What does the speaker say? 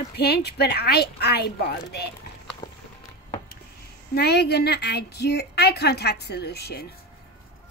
A pinch, but I eyeballed it. Now you're gonna add your eye contact solution.